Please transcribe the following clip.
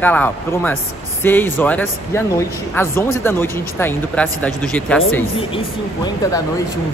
Lá por umas 6 horas e à noite, às 11 da noite, a gente tá indo pra cidade do GTA 6. 11h50 da noite, um